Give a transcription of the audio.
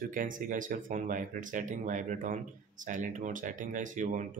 You can see guys your phone vibrate setting, vibrate on, silent mode setting guys. You want to.